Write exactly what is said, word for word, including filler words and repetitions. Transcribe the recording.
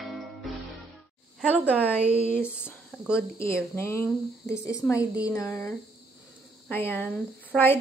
Hello guys! Good evening. This is my dinner. Ayan, fried.